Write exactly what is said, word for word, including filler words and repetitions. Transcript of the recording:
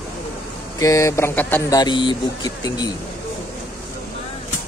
Keberangkatan dari Bukit Tinggi.